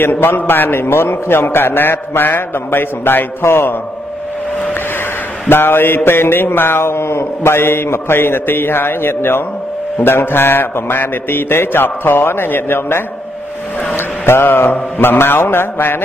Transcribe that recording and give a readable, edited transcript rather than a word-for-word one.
នបុណ្យបាននិមន្តខ្ញុំកណាអាត្មាដើម្បីសម្ដែងធម៌ ដោយពេលនេះម៉ោង 3:20 នាទីហើយញាតិញោម មិនដឹងថាប្រហែលនាទីទេចប់ធម៌ណាញាតិញោមណា តើ1ម៉ោងណាបាន។